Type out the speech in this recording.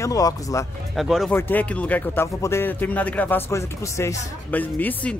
Óculos lá. Agora eu voltei aqui do lugar que eu tava pra poder terminar de gravar as coisas aqui pra vocês. Mas me senti